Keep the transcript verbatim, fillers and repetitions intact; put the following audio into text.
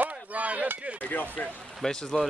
All right, Ryan, let's get it. Get off it. Bases loaded.